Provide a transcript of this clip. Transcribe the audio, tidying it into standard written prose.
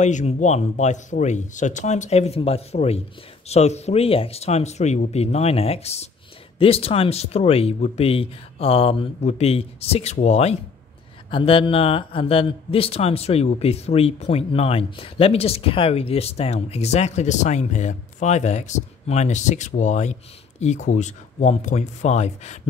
Equation 1 by 3. So times everything by 3. So 3x times 3 would be 9x. This times 3 would be 6y. And then this times 3 would be 3.9. Let me just carry this down. Exactly the same here. 5x minus 6y equals 1.5.